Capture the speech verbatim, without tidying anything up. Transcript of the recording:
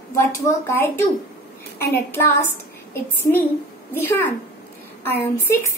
What work I do. And at last, it's me, Vihaan. I am six.